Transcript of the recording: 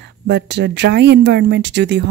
But dry environment যদি